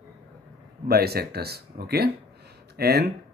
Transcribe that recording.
Bisectors. Okay, and